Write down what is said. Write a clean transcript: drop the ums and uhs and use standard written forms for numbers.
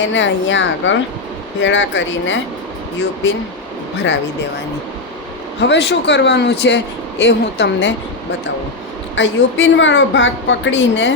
એને અહીંયા આગળ ભેળા કરીને યુપિન ભરાવી દેવાની. હવે શું કરવાનું છે એ હું તમને બતાવું. આ યુપિનવાળો ભાગ પકડીને.